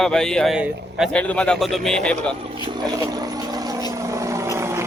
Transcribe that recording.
भाई आहे. या साईड तुम्हाला दाखवतो मी. हे बघा हेलिकॉप्टर.